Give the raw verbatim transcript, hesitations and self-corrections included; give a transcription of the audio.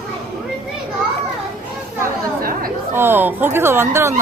어, 거기서 만들었나.